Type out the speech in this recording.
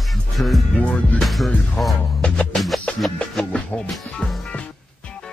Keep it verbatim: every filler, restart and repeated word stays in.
You can't run, you can't hide in a city full of homicide.